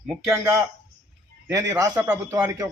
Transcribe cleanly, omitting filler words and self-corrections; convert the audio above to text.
ముఖ్యంగా నేను ఈ రాష్ట్ర ప్రభుత్వానికి.